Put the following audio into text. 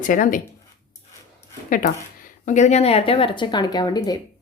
തരാം ദേ കേട്ടോ. നമുക്കിത് ഞാൻ നേരത്തെ വരച്ച് കാണിക്കാൻ വേണ്ടി ദേ.